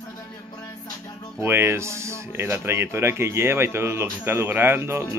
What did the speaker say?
Pues la trayectoria que lleva y todo lo que está logrando.